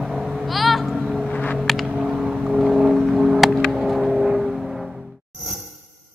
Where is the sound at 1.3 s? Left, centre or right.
Left.